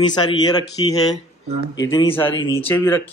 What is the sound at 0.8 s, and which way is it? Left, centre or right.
A man's voice, centre.